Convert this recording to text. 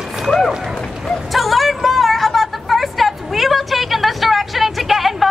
To learn more about the first steps we will take in this direction and to get involved.